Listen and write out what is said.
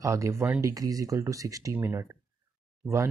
आगे 1 degree is equal to 60 minute, 1।